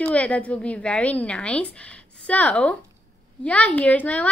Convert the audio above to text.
To it, that will be very nice. So yeah, here's my